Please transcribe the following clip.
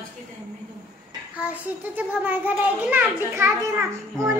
हर्षिता जब हमारे घर आएगी ना, आप दिखा देना कौन।